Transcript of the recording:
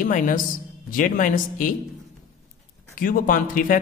Minus z minus a cube upon 3 factorial.